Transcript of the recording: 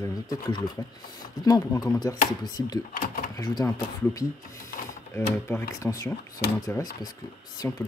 Peut-être que je le ferai. Dites-moi en commentaire si c'est possible de rajouter un port floppy par extension. Ça m'intéresse parce que si on peut le